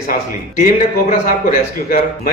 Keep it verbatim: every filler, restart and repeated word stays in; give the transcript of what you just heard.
सांस ली। टीम ने कोबरा सांप को रेस्क्यू कर।